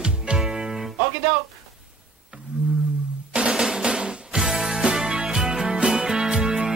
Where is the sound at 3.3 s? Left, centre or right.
Right.